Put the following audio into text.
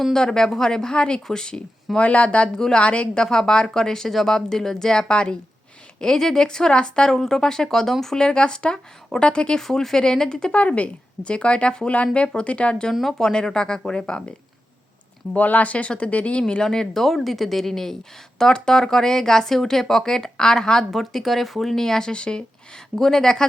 সুন্দর ব্যবহারে ভারী খুশি। ময়লা দাঁতগুলো আরেক দফা বার করে সে জবাব দিল, যা পারি। এই যে দেখছো রাস্তার উল্টো পাশে কদম ফুলের গাছটা, ওটা থেকে ফুল ফেরে এনে দিতে পারবে? যে কয়টা ফুল আনবে প্রতিটার জন্য 15 টাকা করে পাবে। বলা শেষ হতে দেরি, মিলনের দৌড় দিতে দেরি নেই। তরতর করে গাছে উঠে পকেট আর হাত ভর্তি করে ফুল নিয়ে আসে সে। গুনে দেখা।